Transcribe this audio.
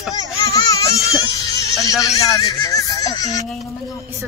On the way na kami. Ang ingay naman ng isa.